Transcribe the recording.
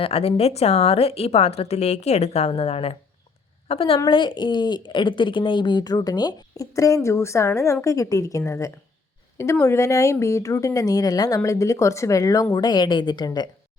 അതിന്റെ ചാറ് ഈ പാത്രത്തിലേക്ക് എടുക്കാവുന്നതാണ്. അപ്പോൾ നമ്മൾ ഈ എടുത്തിരിക്കുന്ന ഈ ബീട്രൂട്ടിന് ഇത്രയും ജ്യൂസാണ് നമുക്ക് കിട്ടിയിരിക്കുന്നത്. ഇത് മുഴുവനായും ബീട്രൂട്ടിന്റെ നീരല്ല, നമ്മളിതിൽ കുറച്ച് വെള്ളവും കൂടെ ആഡ് ചെയ്തിട്ടുണ്ട്.